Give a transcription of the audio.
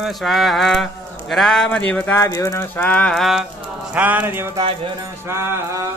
स्वाहा। ग्रामदेवताभ्यो नमः स्वाहा। स्थानदेवताभ्यो नमः स्वाहा।